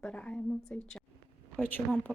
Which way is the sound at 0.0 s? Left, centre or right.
Centre.